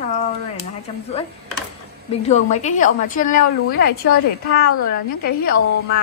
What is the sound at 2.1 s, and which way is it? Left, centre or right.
A woman's voice, centre.